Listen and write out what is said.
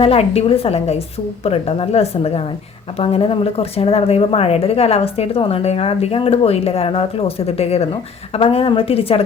നല്ല അടിപൊളി സ്ഥലം കൈ, സൂപ്പർ കേട്ടോ, നല്ല രസമുണ്ട് കാണാൻ. അപ്പോൾ അങ്ങനെ നമ്മൾ കുറച്ച് നേരം നടന്നു കഴിയുമ്പോൾ മഴയുടെ ഒരു കാലാവസ്ഥയായിട്ട് തോന്നുന്നുണ്ട്. ഞങ്ങൾ അധികം അങ്ങോട്ട് പോയില്ല, കാരണം അവിടെ ക്ലോസ് ചെയ്തിട്ടേക്കായിരുന്നു. അപ്പോൾ അങ്ങനെ നമ്മൾ തിരിച്ചട.